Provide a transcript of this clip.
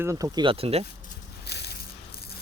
토끼 같은데?